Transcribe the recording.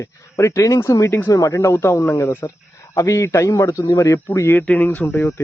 మరి trainings, meetings మేము attend అవుతా ఉన్నాం కదా సార్, అవి టైం పడుతుంది. మరి ఎప్పుడు ఏ ట్రైనింగ్స్ ఉంటాయో.